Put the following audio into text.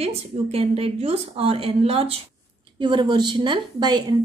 You can reduce or enlarge your original by